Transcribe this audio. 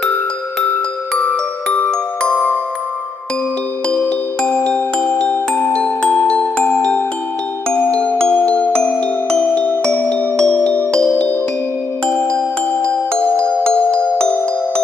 (no speech)